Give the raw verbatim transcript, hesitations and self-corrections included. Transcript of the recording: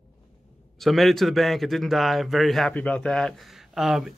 So I made it to the bank. It didn't die. I'm very happy about that. Um,